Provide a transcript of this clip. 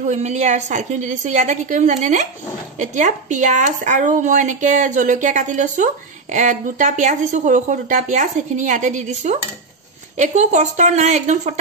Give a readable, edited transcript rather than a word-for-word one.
ধুই মেলি আৰু ছালখিনি দি দিছোঁ। ইয়াতে কি কৰিম জানেনে? এতিয়া পিঁয়াজ আৰু মই এনেকৈ জলকীয়া কাটি লৈছোঁ। দুটা পিঁয়াজ দিছোঁ, সৰু সৰু দুটা পিঁয়াজ, সেইখিনি ইয়াতে দি দিছোঁ। একো কষ্ট নাই, একদম।